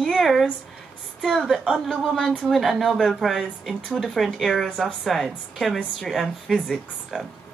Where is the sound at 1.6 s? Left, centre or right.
Centre.